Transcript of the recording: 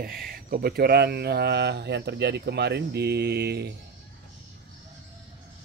Kebocoran yang terjadi kemarin di.